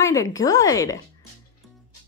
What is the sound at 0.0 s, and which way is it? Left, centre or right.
Speech, centre.